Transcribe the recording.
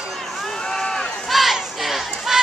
Yeah.